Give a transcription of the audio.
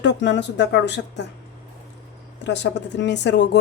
टोपणानं सुद्धा काढू शकता. तर अशा पद्धतीने मी सर्व.